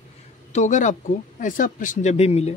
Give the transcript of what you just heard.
तो अगर आपको ऐसा प्रश्न जब भी मिले।